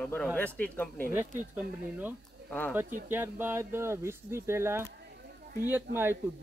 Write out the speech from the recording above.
બરોબર, Vestige company. Vestige કંપનીનો. પછી ત્યારબાદ 20 દી પહેલા પિયતમાં આપ્યું.